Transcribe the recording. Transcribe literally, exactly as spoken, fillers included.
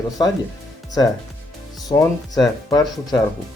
Розсаді — це сонце в першу чергу.